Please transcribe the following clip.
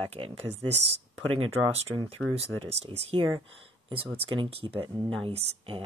Back in, because this putting a drawstring through so that it stays here is what's going to keep it nice